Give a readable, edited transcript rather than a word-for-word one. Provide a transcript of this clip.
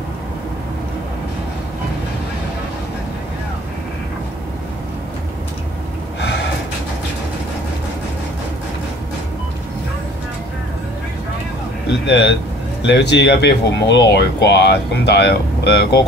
你都知而家 BF5好多外掛，咁但係嗰個。